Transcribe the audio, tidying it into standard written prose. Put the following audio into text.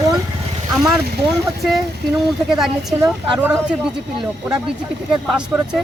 আমার বোন হচ্ছে তৃণমূল থেকে দাঁড়িয়েছিল, আর ওরা হচ্ছে বিজেপির লোক। ওরা বিজেপি থেকে পাশ করেছে।